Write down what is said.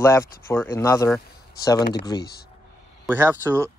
Left for another 7 degrees. We have to